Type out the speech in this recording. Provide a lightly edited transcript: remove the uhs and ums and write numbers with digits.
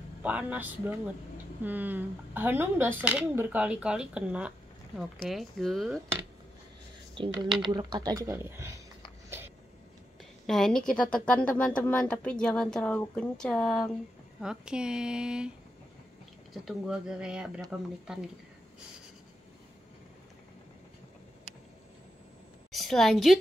Panas banget. Hanum udah sering berkali-kali kena. Oke, good. Tinggal nunggu rekat aja kali ya. Nah, ini kita tekan teman-teman, tapi jangan terlalu kencang. Oke. Kita tunggu agak kayak berapa menitan gitu. Selanjutnya.